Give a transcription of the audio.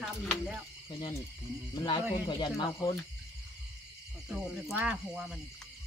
ຂ້ອຍຢ້ານມັນຫຼາຍຄົນ ຂ້ອຍຢ້ານເມົາຄົນ. ຈູບດີກວ່າຫົວມັນ.